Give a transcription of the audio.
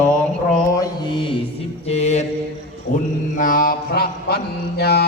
227 คุณนาพระปัญญา